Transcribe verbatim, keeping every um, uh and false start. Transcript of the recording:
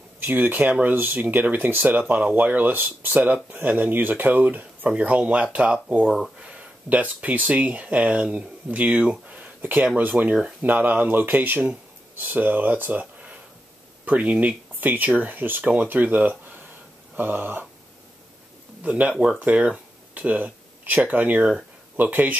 View the cameras. You can get everything set up on a wireless setup and then use a code from your home laptop or desk P C and view the cameras when you're not on location. So that's a pretty unique feature, just going through the uh, the network there to check on your location.